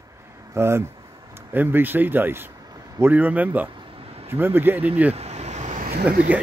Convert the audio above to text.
NBC days. What do you remember? Do you remember getting in your